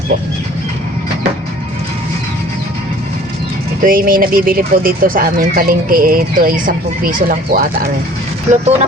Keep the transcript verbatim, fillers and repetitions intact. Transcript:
Po. Ito ay may nabibili po dito sa aming palengke. Ito ay sampung piso lang po ata rin. Luto na.